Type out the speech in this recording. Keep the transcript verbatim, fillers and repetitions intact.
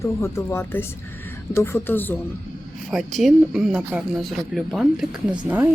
Готуватись до фотозон. Фатін, напевно, зроблю бантик, не знаю.